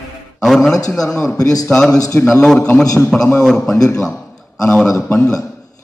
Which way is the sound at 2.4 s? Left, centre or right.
Centre.